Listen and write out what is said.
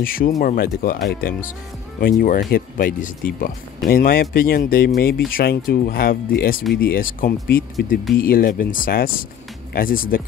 Consume more medical items when you are hit by this debuff. In my opinion, they may be trying to have the SVDS compete with the B11 SAS, as it's the